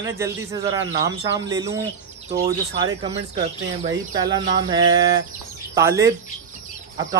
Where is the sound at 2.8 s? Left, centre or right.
Centre.